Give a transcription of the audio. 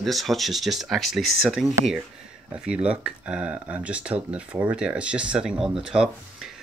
This hutch is just actually sitting here. If you look, I'm just tilting it forward there. It's just sitting on the top.